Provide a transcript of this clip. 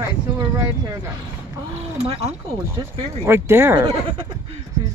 Right, so we're right here, guys. Oh, my uncle was just buried. Right there.